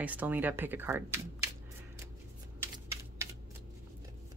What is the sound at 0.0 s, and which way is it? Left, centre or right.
Speech, centre.